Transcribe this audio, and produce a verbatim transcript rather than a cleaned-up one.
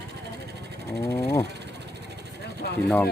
โอ้ พี่น้อง